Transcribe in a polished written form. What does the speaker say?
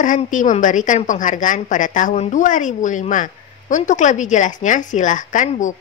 Berhenti memberikan penghargaan pada tahun 2005. Untuk lebih jelasnya, silahkan buka.